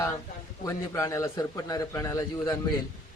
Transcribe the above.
वन्य प्राण्याला, सरपटणाऱ्या प्राण्याला जीवदान मिळेल.